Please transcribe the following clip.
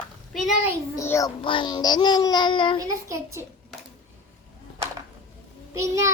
പിന്നെ റൈസ്, പിന്നെ സ്കെച്ച്, പിന്നെ.